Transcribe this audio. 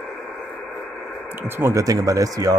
That's one good thing about SDR.